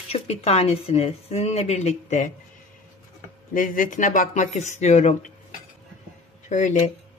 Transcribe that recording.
Küçük bir tanesini sizinle birlikte lezzetine bakmak istiyorum. Şöyle.